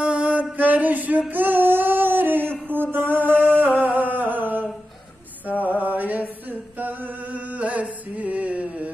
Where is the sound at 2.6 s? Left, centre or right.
Right.